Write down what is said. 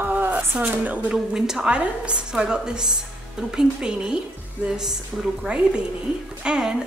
Some little winter items. So I got this little pink beanie, this little grey beanie, and